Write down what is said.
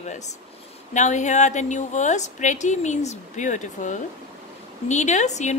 Now here are the new words. Pretty means beautiful. Needles, you